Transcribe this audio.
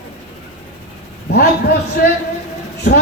ভারতবর্ষে।